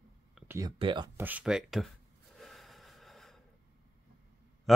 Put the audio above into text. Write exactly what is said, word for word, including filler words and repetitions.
Give you a better perspective.